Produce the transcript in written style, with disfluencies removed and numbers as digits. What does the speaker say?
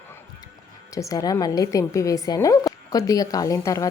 చూసారా, మళ్ళీ తెంపి వేసాను. కొద్దిగా కాలిన తర్వాత.